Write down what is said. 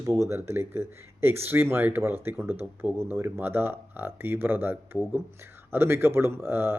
പോകുന്ന തരത്തിലേക്ക് എക്സ്ട്രീമായിട്ട് വളർത്തിക്കൊണ്ട് പോകുന്ന ഒരു മത തീവ്രത പോകും. അത് മിക്കപ്പോഴും.